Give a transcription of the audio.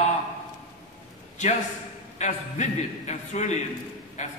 Are just as vivid and thrilling as